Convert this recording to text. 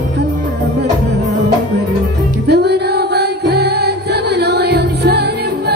كتبنا ما كتبنا وينشأ.